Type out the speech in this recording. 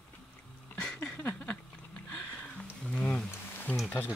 うん、確か。